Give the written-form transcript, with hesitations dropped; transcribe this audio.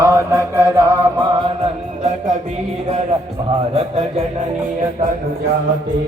ನಾನಕ ರಾಮಾನಂದ ಕಬೀರರ ಭಾರತ ಜನನಿಯ ತನುಜಾತೆ.